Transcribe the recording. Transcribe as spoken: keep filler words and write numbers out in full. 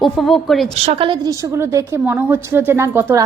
উপভোগ করে। সকালের দৃশ্যগুলো দেখে মনে হচ্ছিল যে না, গত।